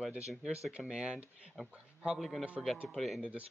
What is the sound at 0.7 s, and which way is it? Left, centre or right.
Speech, centre.